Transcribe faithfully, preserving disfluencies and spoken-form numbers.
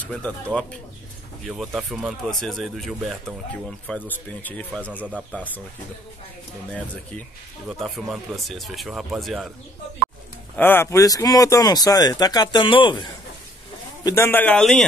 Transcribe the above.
cinquenta top. E eu vou estar filmando pra vocês aí do Gilbertão aqui, o homem que faz os pentes aí, faz umas adaptações aqui do, do Neves aqui. E vou estar filmando pra vocês, fechou, rapaziada? Ah, por isso que o motor não sai, tá catando novo, cuidando da galinha.